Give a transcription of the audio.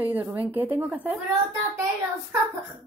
Oído, Rubén, ¿qué tengo que hacer? Frótate los ojos.